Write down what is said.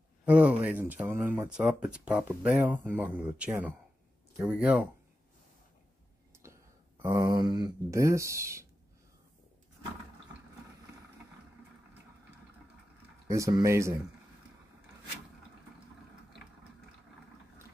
Hello, ladies and gentlemen, what's up? It's Papa Bale, and welcome to the channel. Here we go. This is amazing.